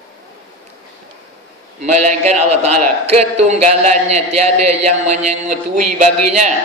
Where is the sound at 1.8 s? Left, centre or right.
Right.